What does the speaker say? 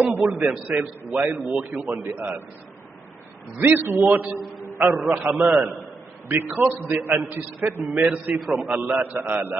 Humble themselves while walking on the earth. This word Ar-Rahman, because they anticipate mercy from Allah Ta'ala.